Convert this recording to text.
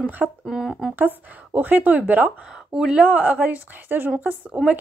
مقص وخيط وبره، ولا غادي تحتاجوا مقص وما.